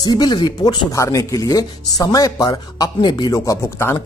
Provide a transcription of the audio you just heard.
CIBIL report सुधारने के लिए समय पर अपने बिलों का भुगतान।